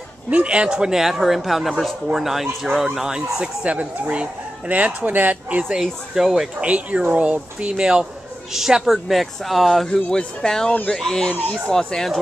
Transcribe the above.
Meet Antoinette. Her impound number is 4909673. And Antoinette is a stoic 8-year-old female shepherd mix who was found in East Los Angeles.